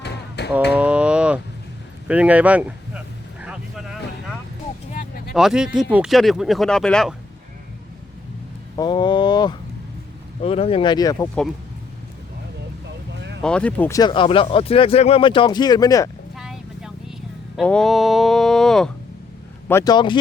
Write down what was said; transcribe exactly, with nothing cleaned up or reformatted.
อ๋อ เป็นยังไงบ้าง ผูกเชือกแล้วก็ อ๋อที่ที่ปลูกเชือกนี่มีคนเอาไปแล้ว อ๋อ เออแล้วยังไงดีอะพวกผม อ๋อที่ผูกเชือกเอาไปแล้ว อ๋อที่แรกแสดงว่ามาจองที่กันไหมเนี่ย ใช่มันจองที่ โอ้ มาจองที่